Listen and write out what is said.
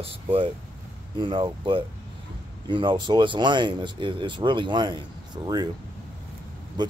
But, you know, so it's lame. It's really lame, for real. But